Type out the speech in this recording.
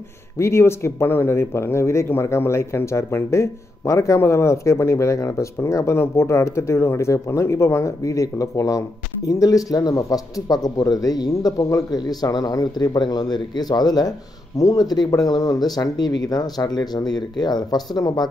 Video skip பண்ண வேண்டிய பாருங்கள். வீடியோக்கு மறக்காமல் like and share பண்ணிட்டு மறக்காமல் அதெல்லாம் சப்ஸ்கிரைப் பண்ணி பெல் ஐக்கானை ப்ரெஸ் பண்ணுங்கள். அப்போ நம்ம போட்டு அடுத்த வீடியோ நோட்டிஃபை பண்ணோம். இப்போ வாங்க வீடியோக்குள்ளே போகலாம். இந்த லிஸ்ட்டில் நம்ம ஃபஸ்ட்டு பார்க்க போகிறது இந்த பொங்கலுக்கு ரிலீஸ் ஆன 4 திரைப்படங்கள் வந்து இருக்குது. ஸோ அதில் 3 திரைப்படங்களுமே வந்து சன் டிவிக்கு தான் சேட்டலைட்ஸ் வந்து இருக்குது. அதில் ஃபஸ்ட்டு நம்ம பார்க்க